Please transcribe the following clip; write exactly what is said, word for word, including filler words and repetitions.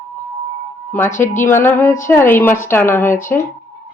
মাছের ডিম আনা হয়েছে আর এই মাছটা আনা হয়েছে।